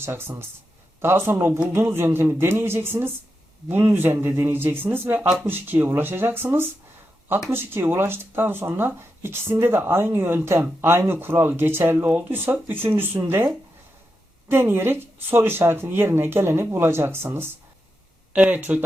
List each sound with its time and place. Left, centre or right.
0.0 s speech: right
14.4 s speech: right
18.3 s speech: centre